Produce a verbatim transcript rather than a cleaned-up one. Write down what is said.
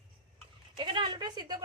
এখানে আলুটা সিদ্ধ।